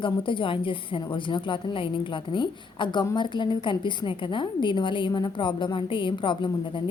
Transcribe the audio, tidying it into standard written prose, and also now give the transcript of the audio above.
గమ్ముతో join చేసేసాను original క్లాత్ని, lining క్లాత్ని. ఆ గమ్ మార్కులు అనేవి కనిపిస్తున్నాయి కదా, దీనివల్ల ఏమైనా ప్రాబ్లం అంటే ఏం ప్రాబ్లం ఉండదండి.